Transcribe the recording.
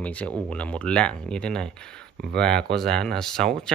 Mình sẽ ủ là một lạng như thế này và có giá là 600.